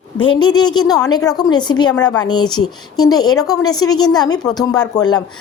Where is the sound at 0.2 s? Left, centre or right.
Centre.